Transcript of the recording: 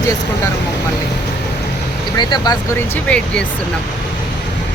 చేసుకుంటారు మమ్మల్ని. ఇప్పుడైతే బస్ గురించి వెయిట్ చేస్తున్నాం.